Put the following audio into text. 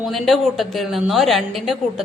3-ന്റെ കൂട്ടത്തിൽ നിന്നോ 2-ന്റെ കൂട്ടത്തിൽ